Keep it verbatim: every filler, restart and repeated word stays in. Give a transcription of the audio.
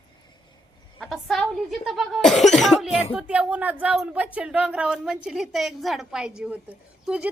आता सावली जिथं बघावं तिथं सावली आहे. तू त्या उन्हात जाऊन बसशील डोंगरावर, म्हणशील इथं एक झाड पाहिजे होतं. तुझी.